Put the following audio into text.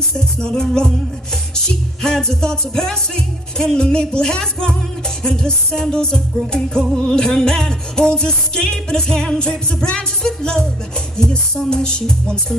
That's not her own. She hides her thoughts up her sleeve, and the maple has grown, and her sandals are growing cold. Her man holds escape in his hand, drapes the branches with love. He is somewhere she once belonged.